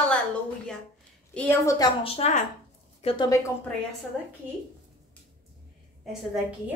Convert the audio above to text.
Aleluia! E eu vou te mostrar que eu também comprei essa daqui. Essa daqui.